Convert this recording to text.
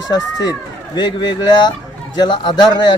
असतील, वेगवेगळ्या ज्याला आधार नाही.